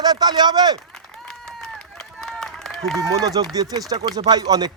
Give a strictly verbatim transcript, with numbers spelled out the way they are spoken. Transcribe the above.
তালি হবে। খুবই মনোযোগ দিয়ে চেষ্টা করছে ভাই, অনেক।